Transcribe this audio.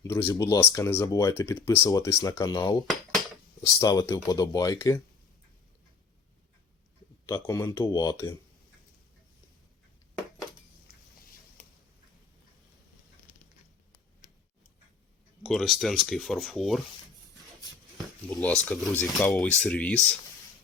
Друзі, будь ласка, не забувайте підписуватись на канал, ставити вподобайки та коментувати. Коростенський фарфор. Будь ласка, друзі, кавовий сервіс.